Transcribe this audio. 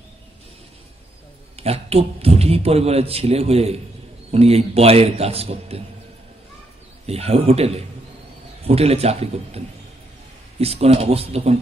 এত ধনী পরিবারের ছেলে হয়ে উনি এই বয়ের কাজ করতেন, এই হোটেলে চাকরি করতেন। ইসকনের অবস্থা তখন।